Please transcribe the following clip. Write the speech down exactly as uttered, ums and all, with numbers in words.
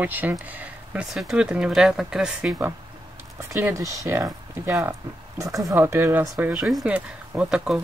Очень на свету это невероятно красиво. Следующее я заказала первый раз в своей жизни вот такой.